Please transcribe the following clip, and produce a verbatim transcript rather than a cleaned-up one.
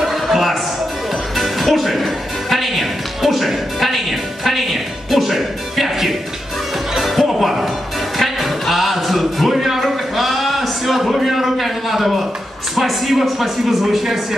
Класс. Уши, колени, уши, колени, колени, уши, пятки, попа. А, двумя руками. А, все, двумя руками надо было. Спасибо, спасибо за участие.